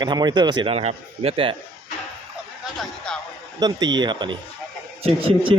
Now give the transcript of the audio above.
การทำมอนิเตอร์ก็เสร็จแล้วนะครับเหลือแต่ ดนตรีครับตอนนี้ เช็คเช็คเช็ค.